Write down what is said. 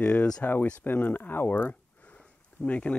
Is how we spend an hour making a